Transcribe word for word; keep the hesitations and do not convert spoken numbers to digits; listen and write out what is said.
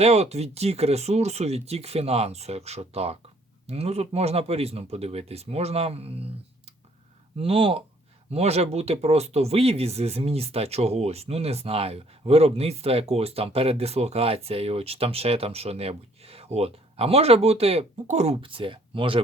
Це от відтік ресурсу, відтік фінансу, якщо так. Ну, тут можна по-різному подивитись. Можна. м, Ну, може бути просто вивіз з міста чогось, ну не знаю, виробництво якогось там, передислокація його, чи там ще там що-небудь. От. А може бути, ну, корупція. Може.